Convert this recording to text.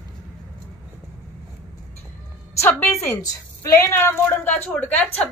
26 inch plane वाला modern का छोड़कर।